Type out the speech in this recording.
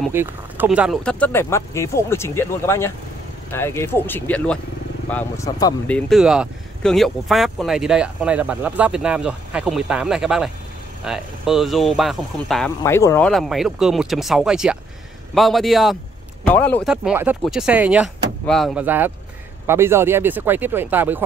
Một cái không gian nội thất rất đẹp mắt, ghế phụ cũng được chỉnh điện luôn các bác nhé. Đấy, ghế phụ cũng chỉnh điện luôn. Và một sản phẩm đến từ thương hiệu của Pháp. Con này thì đây ạ, con này là bản lắp ráp Việt Nam rồi, 2018 này các bác này. Đấy, Peugeot 3008, máy của nó là máy động cơ 1.6 các anh chị ạ. Vâng, và thì đó là nội thất và ngoại thất của chiếc xe nhá. Vâng, và giá. Và bây giờ thì em Việt sẽ quay tiếp cho chúng ta với khoảng.